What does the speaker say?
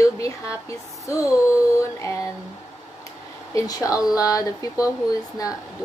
You'll be happy soon, and inshallah the people who is not